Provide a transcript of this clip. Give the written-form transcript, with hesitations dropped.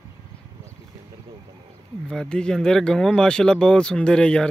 वादी के अंदर गाँव माशाल्लाह बहुत सुंदर है यार।